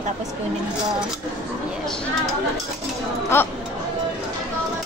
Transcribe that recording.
Tapos kunin ko. Yes. Oh.